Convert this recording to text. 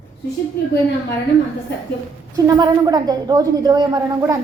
సుషుప్తిలో పోయిన మరణం అంత సత్యం. చిన్న మరణం కూడా అంతే, రోజు నిద్రపోయే మరణం కూడా అంతే.